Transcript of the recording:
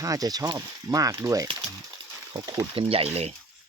ถ้าจะชอบมากด้วย เขาขุดกันใหญ่เลย